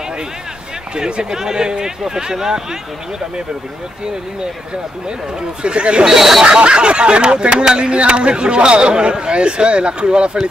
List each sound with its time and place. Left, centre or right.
0.9 s speech: right
5.6 s speech: right
6.0 s speech: centre
6.4 s speech: right